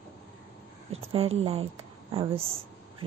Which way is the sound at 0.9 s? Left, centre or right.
Right.